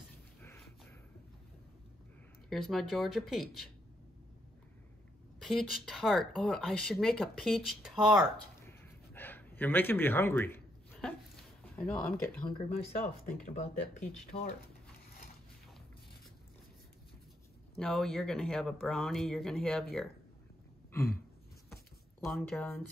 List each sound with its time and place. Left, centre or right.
2.5 s speech: centre
5.4 s speech: centre
8.5 s a sound: centre
11.7 s speech: centre
12.4 s speech: left
17.7 s speech: centre
22.2 s speech: centre